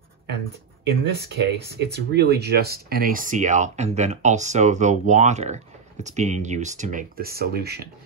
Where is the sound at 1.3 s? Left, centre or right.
Right.